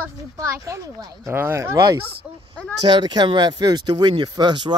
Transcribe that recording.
Bike anyway. All right, race. Tell the camera how it feels to win your first race.